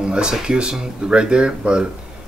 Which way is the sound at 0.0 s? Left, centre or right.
Right.